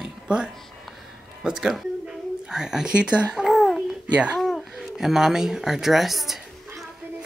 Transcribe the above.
But let's go. All right, Ankita, yeah, and mommy are dressed.